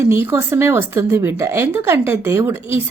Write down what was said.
నీకోసమే వస్తుంది బిడ్డ. ఎందుకంటే దేవుడు ఈ